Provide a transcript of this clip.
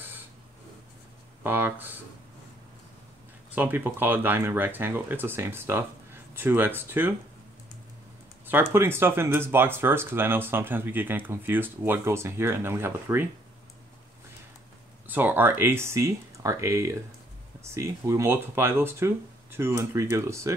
Box. Some people call it diamond rectangle. It's the same stuff. 2x2. Start putting stuff in this box first because I know sometimes we get confused what goes in here, and then we have a 3. So our AC, we multiply those two. 2 and 3 gives us 6.